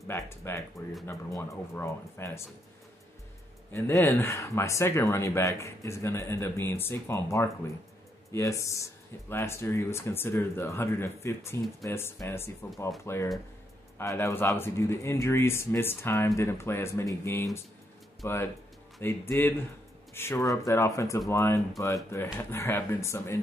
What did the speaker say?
Back to back where you're number one overall in fantasy. And then my second running back is going to end up being Saquon Barkley. Yes, last year he was considered the 115th best fantasy football player. That was obviously due to injuries, missed time, didn't play as many games. But they did shore up that offensive line, but there have been some injuries.